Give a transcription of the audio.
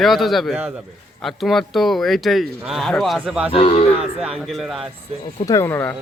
দেওয়া তো যাবে। দেওয়া যাবে। আর তোমার তো এইটাই। হ্যাঁ, আরো আছে বাসায় কিনা আছে, আঙ্কেলেরা আসছে। কোথায় ওনারা?